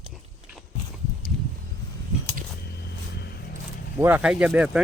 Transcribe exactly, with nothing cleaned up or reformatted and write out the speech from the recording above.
બોરા ખાઈ ગયા બે ત્રણ.